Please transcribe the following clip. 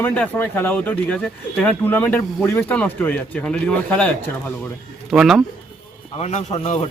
টুর্নামেন্টে একসময় খেলা হতো, ঠিক আছে, তো এখানে টুর্নামেন্টের পরিবেশটাও নষ্ট হয়ে যাচ্ছে, এখানে রীতিমতো খেলা যাচ্ছে না ভালো করে। তোমার নাম? আমার নাম স্বর্ণ।